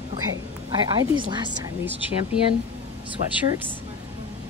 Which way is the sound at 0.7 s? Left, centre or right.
Centre.